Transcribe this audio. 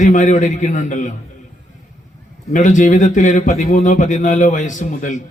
ഇവിടെ ഇരിക്കുന്നുണ്ടല്ലോ. നിങ്ങളുടെ ജീവിതത്തിൽ ഒരു 13ഓ 14ഓ വയസ്സ് മുതൽ.